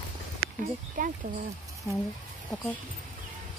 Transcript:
क्या तो हाँ, पकड़।